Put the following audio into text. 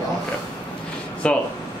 Okay. So.